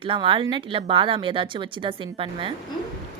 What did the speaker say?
Walnut இல்லை பாதாம் ஏதாச்சும் வச்சு தான் சென்ட் பண்ணுவேன்.